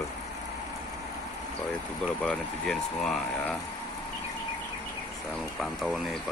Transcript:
Para youtuber, para netizen semua ya. Saya mau pantau nih.